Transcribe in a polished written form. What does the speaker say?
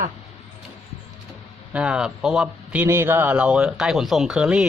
เพราะว่าที่นี่ก็เราใกล้ขนส่งเคอรี่